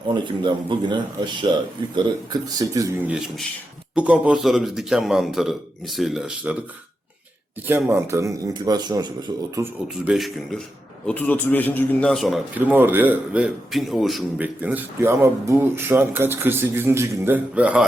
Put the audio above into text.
10 Ekim'den bugüne aşağı yukarı 48 gün geçmiş. Bu kompostları biz diken mantarı miseliyle aşıladık. Diken mantarının inkübasyon süresi 30-35 gündür. 30-35. Günden sonra primordia ve pin oluşumu beklenir. Ama bu şu an kaç, 48. günde ve hala.